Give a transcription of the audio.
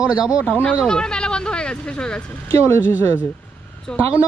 যাবো ঠাকুরনগর যাবো। মেলা বন্ধ হয়ে গেছে, শেষ হয়ে গেছে। কে বলে শেষ হয়ে গেছে? ঠাকুরনগর।